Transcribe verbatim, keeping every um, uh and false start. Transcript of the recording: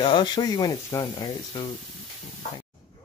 I'll show you when it's done. Alright, so.